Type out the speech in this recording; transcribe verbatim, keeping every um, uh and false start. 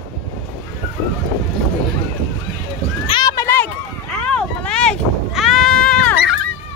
Ow, my leg! Ow, my leg! Ah!